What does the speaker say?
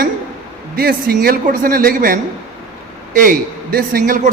দিয়ে সিঙ্গেল কোটেশনে লিখবেন এই, দিয়ে সিঙ্গেল।